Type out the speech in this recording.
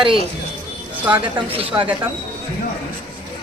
స్వాగతం, సుస్వాగతం.